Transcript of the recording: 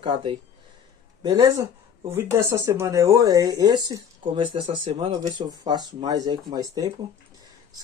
Aí. Beleza? O vídeo dessa semana é esse, começo dessa semana, vou ver se eu faço mais aí com mais tempo.